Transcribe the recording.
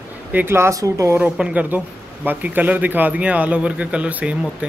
एक last suit और open कर दो, बाकी कलर दिखा दिए, ऑल ओवर के कलर सेम होते हैं।